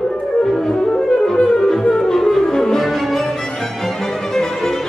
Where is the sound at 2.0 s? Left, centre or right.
Centre.